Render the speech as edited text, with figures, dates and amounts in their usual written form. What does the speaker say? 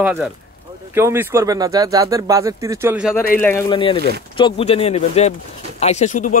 হাজার। কেউ মিস করবেন না। যাদের বাজেট 30-40 হাজার এই লেহেঙ্গাগুলো নিয়ে নেবেন, চোখ বুজে নিয়ে নেবেন। যে আইসে শুধু।